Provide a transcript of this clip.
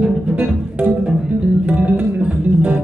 (no speech)